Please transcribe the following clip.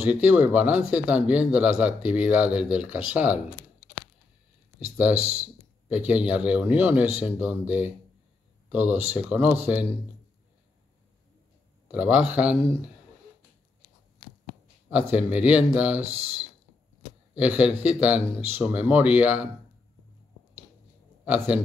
Positivo y balance también de las actividades del casal. Estas pequeñas reuniones en donde todos se conocen, trabajan, hacen meriendas, ejercitan su memoria, hacen.